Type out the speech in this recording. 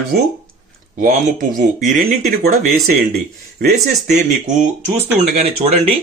పువ్వు, వాము పువ్వు ఈ రెండింటిని కూడా వేసేయండి. వేసేస్తే మీకు చూస్తూ ఉండగానే చూడండి.